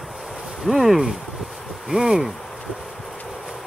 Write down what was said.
Mmm. Mmm.